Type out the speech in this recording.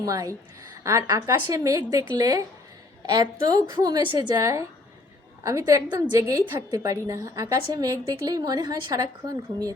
ঘুমাই। আর আকাশে মেঘ দেখলে এত ঘুম এসে যায়, আমি তো একদম জেগেই থাকতে পারি না। আকাশে মেঘ দেখলেই মনে হয় সারাক্ষণ ঘুমিয়ে।